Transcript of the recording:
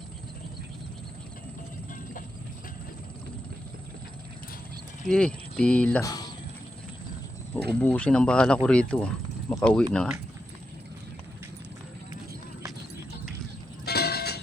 Eh, tila. Uubusin ang bahala ko rito. Makauwi na nga.